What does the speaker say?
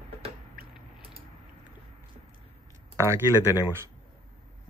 Aquí le tenemos.